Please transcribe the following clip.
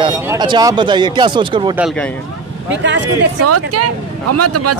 अच्छा, आप बताइए क्या सोचकर वोट डाल के आए हैं? विकास को सोच के हमें तो।